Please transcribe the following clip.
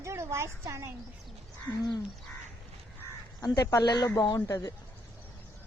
చూడు, వాయిస్ చాలా వినిపిస్తుంది. అంతే, పల్లెల్లో బాగుంటది.